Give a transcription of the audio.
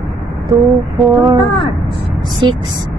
2, 4, 6.